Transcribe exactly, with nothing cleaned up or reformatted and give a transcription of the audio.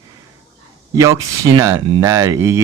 역시나 날 이기.